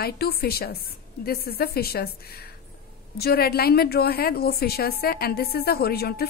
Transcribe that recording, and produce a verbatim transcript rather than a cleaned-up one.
By two fissures. This is the fissures. जो red line में draw है वो फिशर्स है and this is the horizontal.